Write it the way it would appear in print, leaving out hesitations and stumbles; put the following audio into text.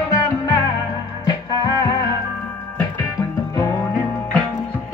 My mind. When the morning comes.